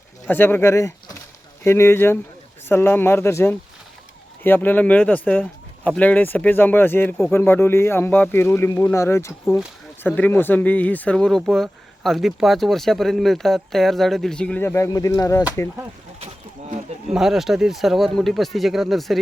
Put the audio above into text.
अशा प्रकारे हे नियोजन, सल्ला, मार्गदर्शन हे आपल्याला मिळत असतं. आपल्याकडे सफेद जांभळ असेल, कोकण भाडोली, आंबा, पेरू, लिंबू, नारळ, चिक्कू, संत्री, मोसंबी ही सर्व रोपं अगदी 5 वर्षापर्यंत मिळतात. तयार झाडं 150 किलोच्या बॅगमधील नारळ असेल. महाराष्ट्रातील सर्वात मोठी 35 एकरात नर्सरी.